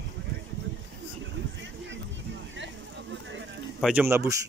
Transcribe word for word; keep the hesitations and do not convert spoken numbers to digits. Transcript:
Пойдем на бывший.